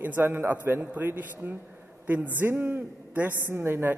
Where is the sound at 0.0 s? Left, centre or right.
Right.